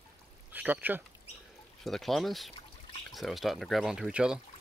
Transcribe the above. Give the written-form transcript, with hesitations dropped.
structure for the climbers, because they were starting to grab onto each other.